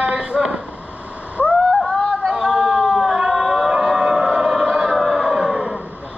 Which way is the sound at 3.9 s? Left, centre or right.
Centre.